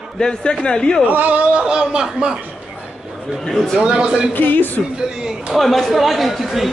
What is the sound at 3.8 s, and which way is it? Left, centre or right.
Speech, right.